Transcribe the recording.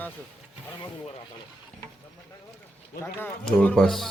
जवळपास.